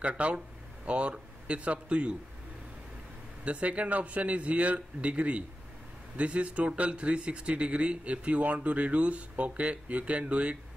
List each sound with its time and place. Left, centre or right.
0.0 s speech: right
3.4 s speech: right